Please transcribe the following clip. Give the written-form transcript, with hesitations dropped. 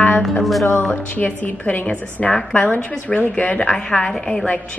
Have a little chia seed pudding as a snack. My lunch was really good. I had a like